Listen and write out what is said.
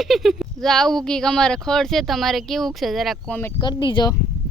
જો આવું કંઈક અમારે ખડ છે, તમારે કેવું છે જરાક કોમેન્ટ કરી દીજો.